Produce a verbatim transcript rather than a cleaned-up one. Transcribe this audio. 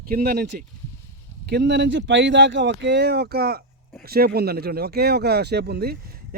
కింద నుంచి కింద నుంచి పై దాకా ఒకే ఒక షేప్ ఉందండి. చూడండి, ఒకే ఒక షేప్ ఉంది.